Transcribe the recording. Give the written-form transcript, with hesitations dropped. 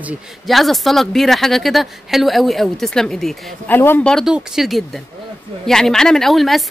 دي عايزه الصاله كبيرة حاجة كده حلوة قوي قوي، تسلم ايديك. ألوان برضو كتير جدا، يعني معانا من أول مقاس.